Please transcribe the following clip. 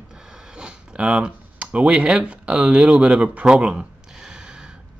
But we have a little bit of a problem.